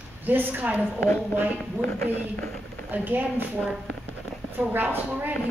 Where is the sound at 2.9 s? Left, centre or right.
Right.